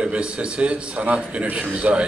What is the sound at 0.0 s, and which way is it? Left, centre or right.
A man's voice, right.